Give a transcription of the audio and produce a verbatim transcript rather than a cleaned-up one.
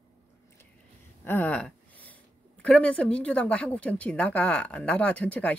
아, 그러면서 민주당과 한국 정치, 나가, 나라 전체가.